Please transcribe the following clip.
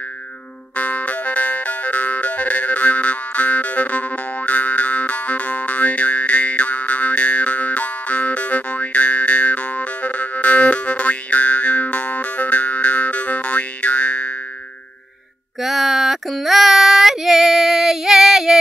Как на